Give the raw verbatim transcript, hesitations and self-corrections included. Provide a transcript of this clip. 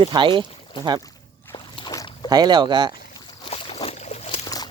ไถนะครับ ไถแล้วก็